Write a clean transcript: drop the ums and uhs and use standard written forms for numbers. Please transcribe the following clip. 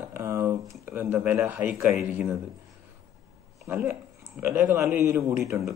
എന്താ വില ഹൈക്കായിരിക്കുന്നത്. നല്ല വിലയൊക്കെ നല്ല രീതിയിൽ കൂടിയിട്ടുണ്ട്.